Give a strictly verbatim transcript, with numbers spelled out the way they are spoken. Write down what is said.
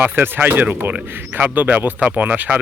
মাছের সাইজের উপরে, খাদ্য ব্যবস্থাপনা, সার।